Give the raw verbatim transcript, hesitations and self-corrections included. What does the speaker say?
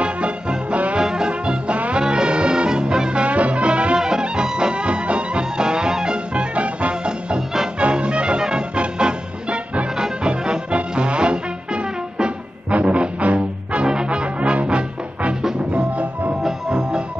(no speech)